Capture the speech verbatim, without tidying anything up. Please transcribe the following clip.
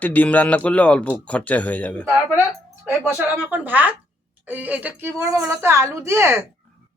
ডিম রান্না করলে অল্প খরচায় হয়ে যাবে। তারপরে এই বসালাম এখন ভাত। এই এইটা কি বলবো বলতো, আলু দিয়ে।